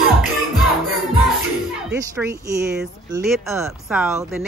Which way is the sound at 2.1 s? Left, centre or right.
Centre.